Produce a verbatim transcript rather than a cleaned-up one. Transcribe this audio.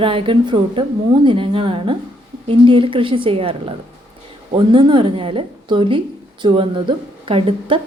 Dragon fruit മൂന്നിനങ്ങളാണ് ഇന്ത്യയിൽ കൃഷി ചെയ്യാറുള്ളത്. ഒന്നെന്ന് പറഞ്ഞാൽ തൊലി ചുവന്നതും കടുത്ത.